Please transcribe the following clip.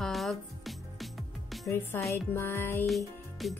Have verified my Google.